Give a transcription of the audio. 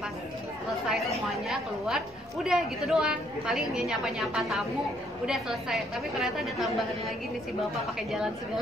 Pas selesai semuanya keluar, udah gitu doang. Paling ya nyapa-nyapa tamu, udah selesai. Tapi ternyata ada tambahan lagi nih, si bapak pakai jalan segala.